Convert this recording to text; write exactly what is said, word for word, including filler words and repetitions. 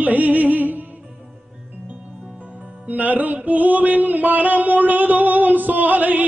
நரும் பூவின் மனம் முழுதும் சோலை.